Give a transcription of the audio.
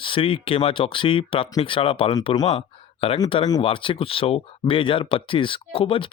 શ્રી કેમા ચોકસી પ્રાથમિક શાળા પાલનપુરમાં રંગતરંગ વાર્ષિક ઉત્સવ 2025 ખૂબ જ.